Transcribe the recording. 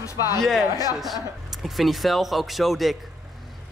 Jezus. Ik vind die velg ook zo dik.